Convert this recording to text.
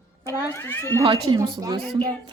Bahçeyi mi suluyorsun?